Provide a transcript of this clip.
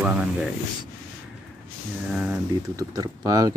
Ruangan guys. Ya, ditutup terpal.